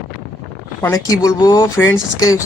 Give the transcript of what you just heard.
মানে কি বলবো ফ্রেন্ডস, আজকে।